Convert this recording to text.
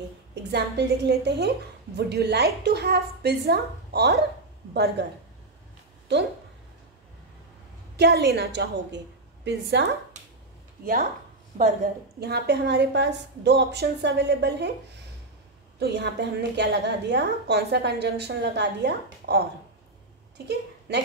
Example देख लेते हैं। Would you like to have pizza और बर्गर? तुम क्या लेना चाहोगे, पिज्ज़ा या बर्गर? यहाँ पे हमारे पास दो ऑप्शंस अवेलेबल हैं, तो यहाँ पे हमने क्या लगा दिया, कौन सा कंजंक्शन लगा दिया, और। ठीक है, नेक्स्ट।